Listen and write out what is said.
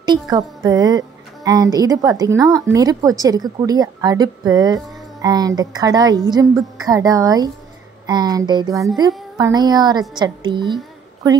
Tea cup. And இது பார்த்திங்கன்னா நெருப்பு வச்சு எரிக்கக்கூடிய அடுப்பு. அண்ட் கடாய், இரும்பு கடாய். அண்ட் இது வந்து பனையார சட்டி, குழி.